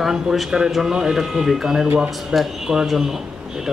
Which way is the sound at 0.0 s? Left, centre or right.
Centre.